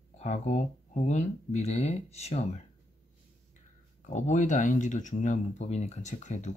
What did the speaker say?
과거 혹은 미래의 시험을. Avoid ing도 중요한 문법이니까 체크해두고.